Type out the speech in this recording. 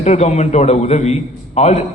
Central கவர்மெண்டோட உதவி. All.